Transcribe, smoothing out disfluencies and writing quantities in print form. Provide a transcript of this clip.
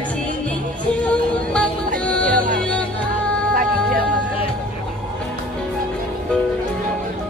情依旧梦。